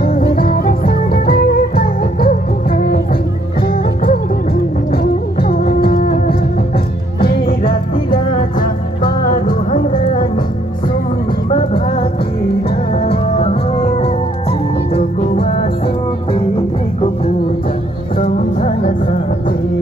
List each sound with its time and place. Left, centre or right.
0.0 s music: left
11.5 s music: left
13.1 s music: left
18.1 s music: left